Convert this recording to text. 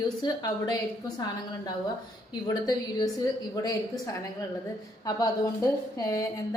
Videos അവിടെ ആയിരിക്കും സാധനങ്ങൾ ഉണ്ടാവുക, ഇവിടുത്തെ വീഡിയോസ് ഇവിടെ ആയിരിക്കും സാധനങ്ങളുള്ളത്. അപ്പോൾ അതുകൊണ്ട് എന്താ.